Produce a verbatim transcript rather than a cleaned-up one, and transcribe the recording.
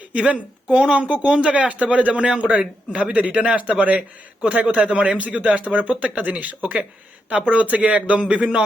Even কোন অঙ্ক কোন জায়গায় আসতে পারে, যেমন এই অঙ্কটা ঢাবিতে রিটার্নে আসতে পারে, কোথায় কোথায় তোমার এমসিকিউতে আসতে পারে, প্রত্যেকটা জিনিস, ওকে। তারপরে হচ্ছে গিয়ে একদম বিভিন্ন।